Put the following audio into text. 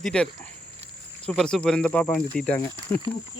சுத்திட்டார். Super super. இந்த பாப்பா வந்து சுற்றிட்டாங்க.